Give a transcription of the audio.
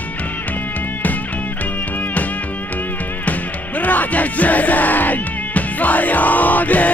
Тратить жизнь свою.